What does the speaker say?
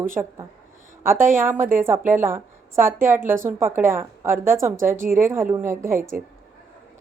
शकता. आता यामध्येच आपल्याला 7 ते 8 लसूण पाकळ्या, अर्धा चमचा जिरे घालून घ्यायचे.